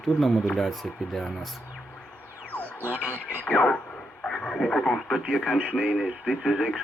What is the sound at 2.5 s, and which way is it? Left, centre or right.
Music, left.